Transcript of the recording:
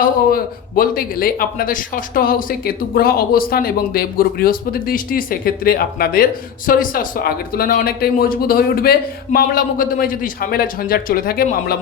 বলতে গেলে আপনাদের ষষ্ঠ হাউসে কেতুগ্রহ অবস্থান এবং দেবগুরু বৃহস্পতির দৃষ্টি, সেক্ষেত্রে আপনাদের শরীর স্বাস্থ্য আগের তুলনায় অনেকটাই মজবুত হয়ে উঠবে। মামলা মোকদ্দমায় যদি ঝামেলা ঝঞ্ঝাট চলে থাকে, মামলা